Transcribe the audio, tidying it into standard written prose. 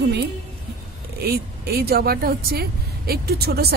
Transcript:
এই জবাটা হচ্ছে একটু ছোট।